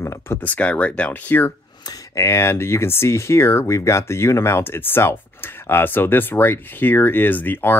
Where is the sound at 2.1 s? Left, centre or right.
Left.